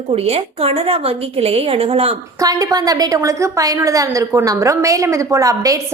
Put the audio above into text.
கூடிய கனரா வங்கி கிளையை அணுகலாம். கண்டிப்பா அந்த அப்டேட் உங்களுக்கு பயனுள்ளதா இருந்திருக்கும் நம்புறோம். மேலும் இது போல அப்டேட்ஸ்.